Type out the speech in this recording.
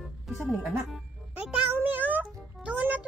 Kinsa man ning anak? Ay tao mi oh. Tuon na.